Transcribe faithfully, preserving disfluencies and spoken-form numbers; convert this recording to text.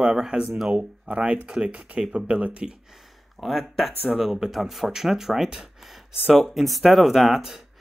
However, has no right-click capability. Well, that, that's a little bit unfortunate, right? So instead of that,